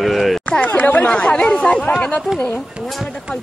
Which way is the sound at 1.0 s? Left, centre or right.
Centre.